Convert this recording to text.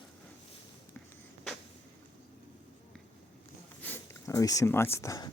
18.